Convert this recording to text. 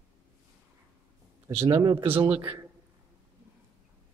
Zaczynamy od Kazanlak.